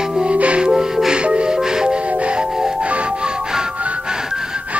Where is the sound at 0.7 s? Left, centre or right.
Centre.